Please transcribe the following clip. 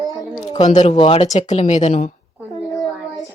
కొందరు ఓడ చెక్కల మీదను.